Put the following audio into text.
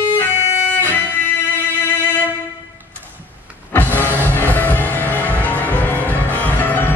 (no speech)